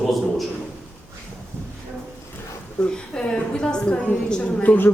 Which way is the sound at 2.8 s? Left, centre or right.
Centre.